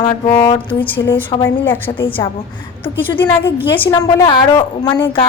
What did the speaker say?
আমার বর, দুই ছেলে সবাই মিলে একসাথেই যাব। তো কিছুদিন আগে গিয়েছিলাম বলে আরও মানে গা।